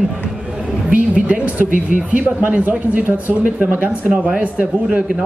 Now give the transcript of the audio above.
Wie denkst du, wie fiebert man in solchen Situationen mit, wenn man ganz genau weiß, der wurde genau